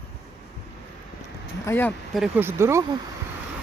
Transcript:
А я переходжу дорогу.